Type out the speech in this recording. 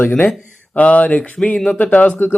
സാധിക്കുന്നത്. ലക്ഷ്മി ഇന്നത്തെ ടാസ്ക് ഒക്കെ